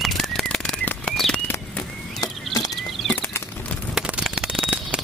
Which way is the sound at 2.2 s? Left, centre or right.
Left.